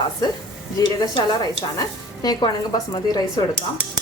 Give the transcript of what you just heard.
Glass ജീരകശാല റൈസാണ്. നിങ്ങൾക്ക് വേണമെങ്കിൽ ബസ്മതി റൈസും എടുക്കാം.